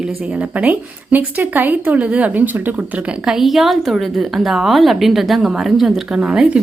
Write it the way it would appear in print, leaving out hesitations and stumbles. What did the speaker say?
இசை அளபடை. நெக்ஸ்ட் கை தொழுது அப்படின்னு சொல்லிட்டு கொடுத்துருக்கேன். கையால் தொழுது, அந்த ஆள் அப்படின்றது அங்கே மறைஞ்சு வந்திருக்கனால இது